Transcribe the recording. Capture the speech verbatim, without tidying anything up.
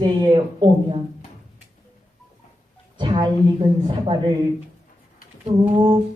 때에 오면 잘 익은 사과를 뚝.